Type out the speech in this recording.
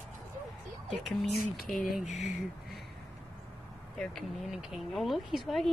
They're communicating. They're communicating. Oh, look, he's wagging.